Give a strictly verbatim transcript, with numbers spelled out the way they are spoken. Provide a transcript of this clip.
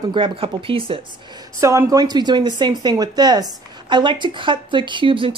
And grab a couple pieces. So I'm going to be doing the same thing with this. I like to cut the cubes into